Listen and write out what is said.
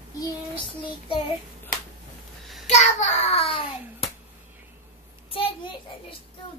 Years later. Come on! 10 years and you're still